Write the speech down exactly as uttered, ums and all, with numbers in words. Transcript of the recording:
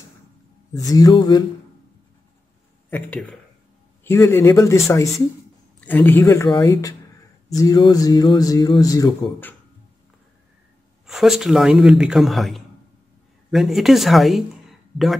zero will active. He will enable this I C and he will write zero zero zero zero code. First line will become high. When it is high, data